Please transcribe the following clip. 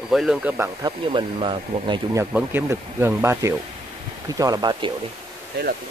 Với lương cơ bản thấp như mình mà một ngày chủ nhật vẫn kiếm được gần 3 triệu, cứ cho là 3 triệu đi, thế là cũng.